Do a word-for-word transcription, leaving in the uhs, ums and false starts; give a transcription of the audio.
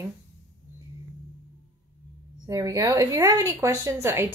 So there we go. If you have any questions that I